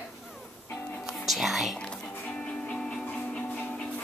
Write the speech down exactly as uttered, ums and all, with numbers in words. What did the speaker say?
Chili.